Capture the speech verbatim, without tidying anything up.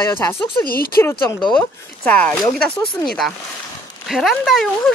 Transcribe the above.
자, 쑥쑥이 이 킬로그램 정도. 자, 여기다 쏟습니다. 베란다용 흙.